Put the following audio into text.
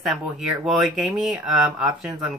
Sample here. Well, it gave me options on